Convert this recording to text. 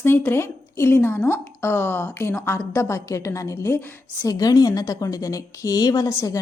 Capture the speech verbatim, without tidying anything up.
ಸ್ನೇಹಿತರೆ, ಇಲ್ಲಿ ನಾನು ಏನು ಅರ್ಧ ಬಕೆಟ್ ನಾನಿಲ್ಲಿ ಸೆಗಣಿಯನ್ನು ತಗೊಂಡಿದ್ದೇನೆ, ಕೇವಲ ಸೆಗಣಿ.